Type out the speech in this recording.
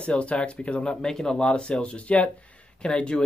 Sales tax because I'm not making a lot of sales just yet. Can I do